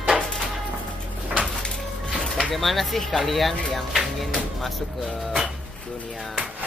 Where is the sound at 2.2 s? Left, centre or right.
Centre.